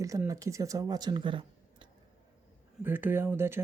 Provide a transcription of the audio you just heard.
तर नक्कीच याचं वाचन करा. भेटूया उद्याच्या.